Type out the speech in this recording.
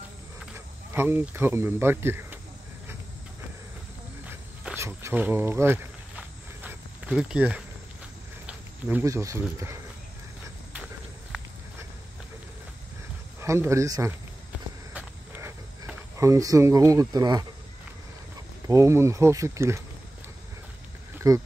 황토 맨발길 촉촉하게 걷기에 너무 좋습니다. 한 달 이상 황성공원을 떠나 보문 호수길.